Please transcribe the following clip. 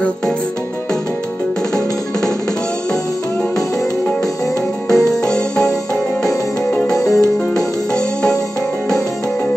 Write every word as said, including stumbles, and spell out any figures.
Рот.